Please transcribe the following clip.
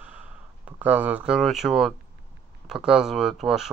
Показывает, короче, вот, показывает ваш.